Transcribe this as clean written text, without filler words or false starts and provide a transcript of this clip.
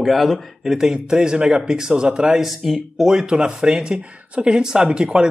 Ele tem 13 megapixels atrás e 8 na frente, só que a gente sabe que qualidade